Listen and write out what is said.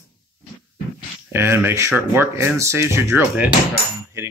And make short work and saves your drill bit from hitting.